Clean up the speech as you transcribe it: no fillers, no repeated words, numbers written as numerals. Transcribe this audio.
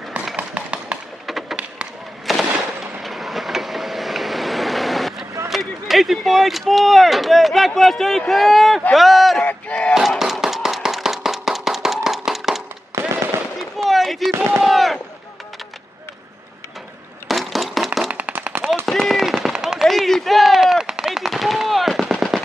84, 84! Back blast area clear! Good! 84, 84! OC! 84! 84!